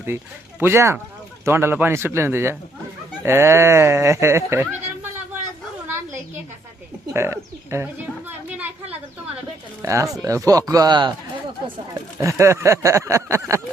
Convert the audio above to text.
ती पूजा, तोंडाला पाणी सुटलं ना तुझ्या? ए. तुम्ही तर मला बळच भरून आणलंय केकासाठी, म्हणजे मी नाही खाल्ला तर तुम्हाला भेटेल. असं बोका.